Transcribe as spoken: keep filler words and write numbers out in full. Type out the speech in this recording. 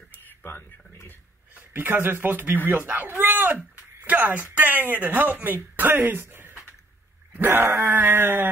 Sponge on these. Because they're supposed to be wheels. Now run! Gosh dang it, help me, please!